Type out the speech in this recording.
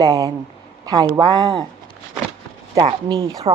ลนด์ทายว่า จะมีเคราะห์